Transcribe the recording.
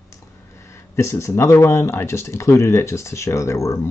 This is another one. I just included it just to show there were